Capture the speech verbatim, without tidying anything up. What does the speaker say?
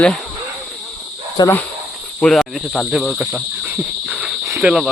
चला पुढे जाण्याचं चालतंय बघ कसा. चला.